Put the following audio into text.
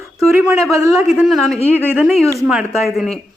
ತುರಿಮಣೆ ಬದಲಾಗಿ ಇದನ್ನು ನಾನು ಈಗ ಇದನ್ನೇ ಯೂಸ್ ಮಾಡ್ತಾ ಇದ್ದೀನಿ.